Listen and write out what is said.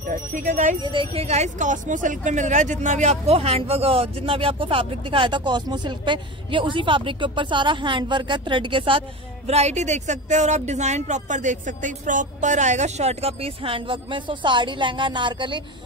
ठीक है गाइस, ये देखिए guys Cosmo silk पे मिल रहा है। जितना भी आपको हैंडवर्क, जितना भी आपको फैब्रिक दिखाया था कॉस्मो सिल्क पे, ये उसी फैब्रिक के ऊपर सारा हैंडवर्क है थ्रेड के साथ। वैरायटी देख सकते हैं और आप डिजाइन प्रॉपर देख सकते हैं। प्रॉपर आएगा शर्ट का पीस हैंडवर्क में। सो साड़ी, लहंगा, अनारकली।